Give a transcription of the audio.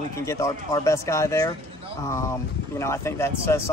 We can get our best guy there. I think that says